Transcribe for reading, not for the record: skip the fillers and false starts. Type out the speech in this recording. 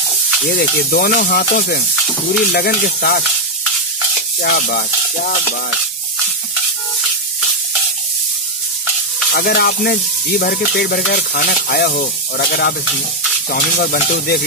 ये देखिए दोनों हाथों से पूरी लगन के साथ, क्या बात, क्या बात। अगर आपने जी भर के पेट भर के खाना खाया हो और अगर आप इस चाउमीन को बनते हुए देख।